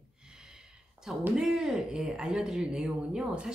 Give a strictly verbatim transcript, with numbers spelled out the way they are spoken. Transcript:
자, 오늘 예, 알려드릴 내용은요. 사실